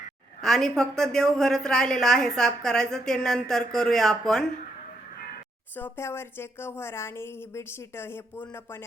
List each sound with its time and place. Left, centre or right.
0.4 s a woman's voice: centre
6.0 s a woman's voice: left